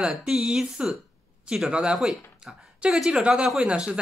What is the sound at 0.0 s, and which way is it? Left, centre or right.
Speech, centre.